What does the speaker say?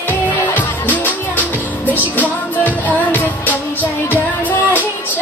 รู้ยังไม่ใช่ความบังเอิญที่ตั้งใจเดินมาให้เจอ